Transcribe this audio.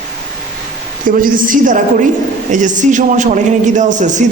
এবার যদি সি দ্বারা করি, এই যে সি সমান সমান এখানে কি দেওয়া আছে? সি।